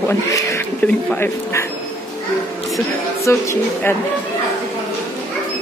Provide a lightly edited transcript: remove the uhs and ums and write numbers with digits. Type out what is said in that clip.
One, getting five. So cheap and.